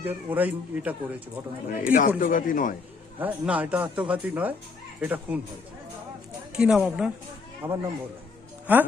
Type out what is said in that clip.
ওরাই এটা করেছে ঘটনা। মানে এটা আত্মঘাতী নয়? হ্যাঁ, না, এটা আত্মঘাতী নয়, এটা খুন হয়েছে। কি নাম আপনার? আমার নাম ভোলা। হ্যাঁ।